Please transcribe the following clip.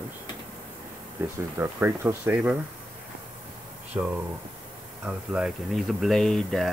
This is the Kratos saber. So I was like, it needs a blade that